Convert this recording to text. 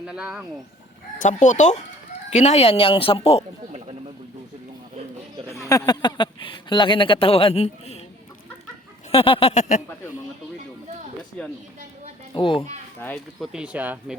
Na lang oh. 10 to? Kinaya niyang 10. 10, malaki naman bulldozer yung aking order na yan. Laki ng katawan. Pati oh, mga tuwid oh, matitigas yan oh. Oo. Kahit puti siya, may